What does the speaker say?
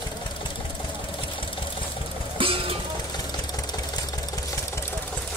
(no speech)